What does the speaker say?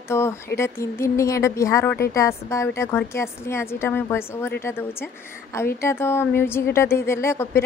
ତ ଏଇଟା 3 ଦିନ ନିକେ ଏଇଟା ବିହାର ଗୋଟେ ଏଇଟା ଆସ୍ବା। ଆଉ ଏଇଟା ଘରକେ ଆସ୍ଲି ଆଜି, ଏଇଟା ମୁଇଁ ଭଏସ୍ ଓଭର୍ ଏଇଟା ଦଉଛେଁ। ଆଉ ଏଇଟା ତ ମ୍ୟୁଜିକ୍ ଏଇଟା ଦେଇଦେଲେ କପିରାଇଟ୍।